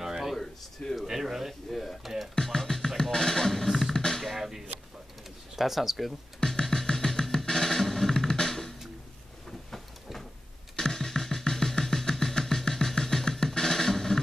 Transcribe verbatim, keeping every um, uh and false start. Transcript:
Already. Colors too. Did it really? Yeah. Yeah. Mine was just like all fucking scabby, like fucking. That sounds good.